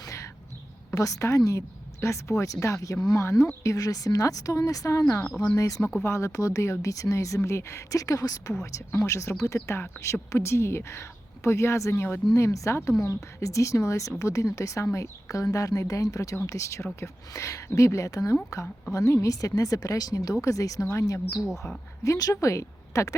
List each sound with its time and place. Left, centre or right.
0.9 s a woman's voice: left
6.0 s a woman's voice: left
9.0 s a woman's voice: left
12.3 s a woman's voice: left